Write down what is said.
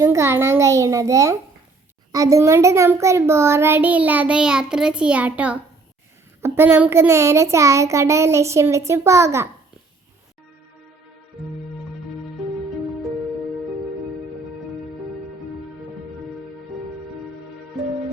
കാണാൻ കഴിയണത്. അതുകൊണ്ട് നമുക്കൊരു ബോറടി ഇല്ലാതെ യാത്ര ചെയ്യാട്ടോ. അപ്പം നമുക്ക് നേരെ ചായക്കട ലക്ഷ്യം വെച്ച് പോകാം.